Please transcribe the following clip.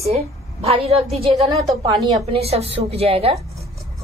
इसे भारी रख दीजिएगा ना तो पानी अपने सब सूख जाएगा।